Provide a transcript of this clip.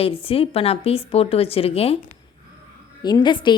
ஆயிடுச்சு. இப்போ நான் பீஸ் போட்டு வச்சுருக்கேன். இந்த ஸ்டேஜ்.